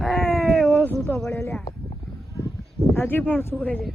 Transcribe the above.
એ ઓ સૂતો પડ્યો લ્યા, હજી પણ સુવે છે.